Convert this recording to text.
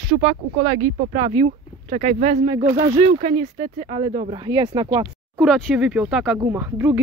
Szczupak u kolegi poprawił. Czekaj, wezmę go za żyłkę niestety, ale dobra, jest na kładce. Akurat się wypiął, taka guma. Drugi.